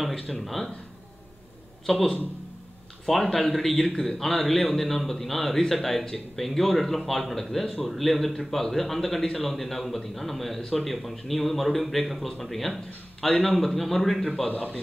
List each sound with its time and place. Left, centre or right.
0.0 s speech: centre
1.9 s speech: centre
14.5 s a man's voice: left